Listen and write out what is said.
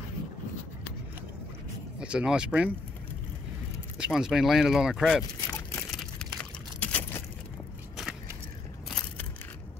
That's a nice bream. This one's been landed on a crab.